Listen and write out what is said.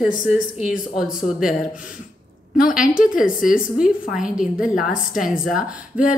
Antithesis is also there. Now antithesis we find in the last stanza where